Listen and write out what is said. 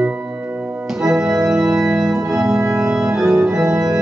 (no speech)